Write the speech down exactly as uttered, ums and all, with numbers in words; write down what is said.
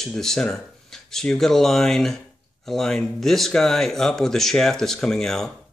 To the center. So you've got to line, align this guy up with the shaft that's coming out.